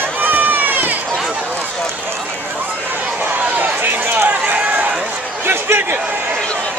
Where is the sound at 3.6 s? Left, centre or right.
Right.